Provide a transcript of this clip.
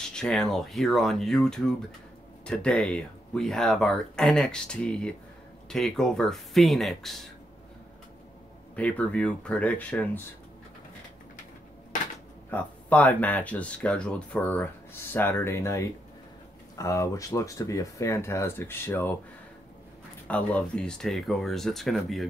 Channel here on YouTube. Today we have our NXT TakeOver Phoenix pay-per-view predictions. Got 5 matches scheduled for Saturday night, which looks to be a fantastic show. I love these takeovers. It's going to be a